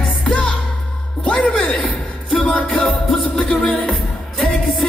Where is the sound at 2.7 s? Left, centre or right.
Centre.